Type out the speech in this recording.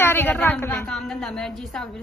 तैयारी कर रहा। काम धंधा में जिस हिसाब।